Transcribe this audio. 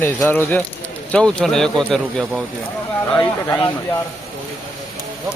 સારો છે, 1471 રૂપિયા ભાવ થયો. હા, એ તો ટાઈમ.